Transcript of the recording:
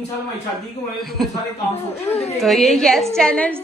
हमारी शादी को हुए, तुमने सारे काम सोचे। तो ये यस चैलेंज।